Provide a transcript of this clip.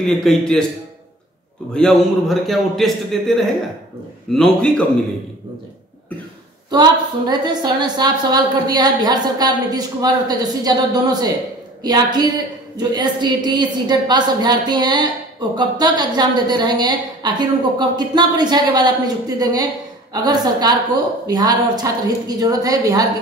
लिए कई टेस्ट, तो भैया उम्र भर क्या वो टेस्ट देते रहेगा, नौकरी कब मिलेगी? तो आप सुन रहे थे, सर ने साफ सवाल कर दिया है बिहार सरकार, नीतीश कुमार और तेजस्वी यादव दोनों से कि आखिर जो STET CTET पास अभ्यर्थी हैं वो कब तक एग्जाम देते रहेंगे, आखिर उनको कब कितना परीक्षा के बाद आप नियुक्ति देंगे। अगर सरकार को बिहार और छात्र हित की जरूरत है, बिहार की।